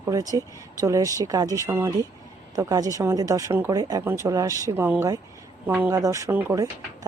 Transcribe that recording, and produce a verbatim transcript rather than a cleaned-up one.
করেছি, চলে এসেছি কাজী সমাধি। তো কাজী সমাধি দর্শন করে এখন চলে আসছি গঙ্গায়। গঙ্গা দর্শন করে।